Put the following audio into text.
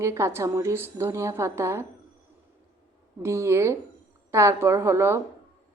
কাঁচামরিচ, ধনিয়া পাতা দিয়ে তারপর হলো।